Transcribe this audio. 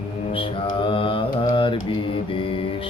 সংসার বিদেশ।